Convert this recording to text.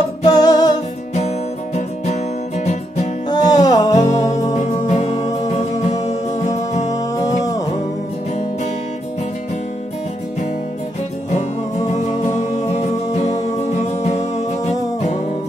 Above. Oh.